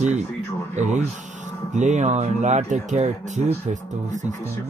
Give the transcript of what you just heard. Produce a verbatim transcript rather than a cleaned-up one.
See, at least Leon allowed to carry two pistols instead.